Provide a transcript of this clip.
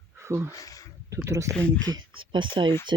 Фу, тут рослинки спасаються.